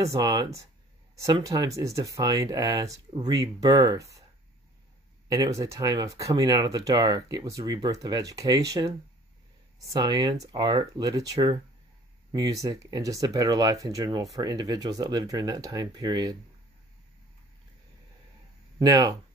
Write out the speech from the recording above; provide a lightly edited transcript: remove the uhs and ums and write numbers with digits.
Renaissance sometimes is defined as rebirth, and it was a time of coming out of the dark. It was a rebirth of education, science, art, literature, music, and just a better life in general for individuals that lived during that time period. Now,